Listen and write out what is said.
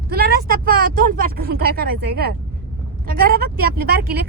तुला रस्ता तोंडपाठ करून काय करायचंय ग? का घर बघते आपली बारकी.